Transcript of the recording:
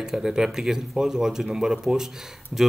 कर रहे हैं। तो एप्लीकेशन फॉर और जो number of post जो।